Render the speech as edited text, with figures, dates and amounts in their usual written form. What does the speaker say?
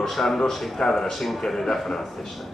Os anos se cadra sen querer á francesa.